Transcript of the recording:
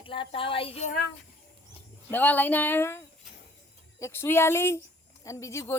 એટલા તાવ આવી ગયો. હા, દવા લઈને આવ્યા. હા, એક સુઈ આલી અને બીજી ગોળી.